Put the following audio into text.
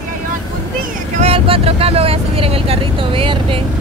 Yo algún día que voy al 4K me voy a subir en el carrito verde.